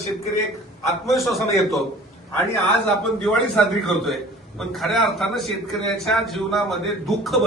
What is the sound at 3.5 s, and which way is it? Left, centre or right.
A man's voice, centre.